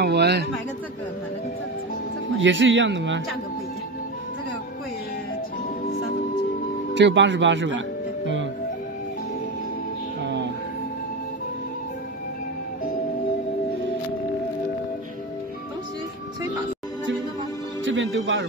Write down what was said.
我买个这个，买了个这个。也是一样的吗？价格不一样，这个贵30块钱。这个88是吧？对。嗯。哦。东西吹法，这边都88。这边都88。